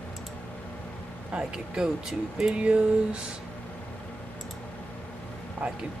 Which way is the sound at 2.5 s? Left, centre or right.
Right.